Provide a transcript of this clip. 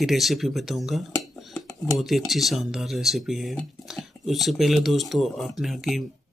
की रेसिपी बताऊंगा। बहुत ही अच्छी शानदार रेसिपी है। उससे पहले दोस्तों, आपने आगे।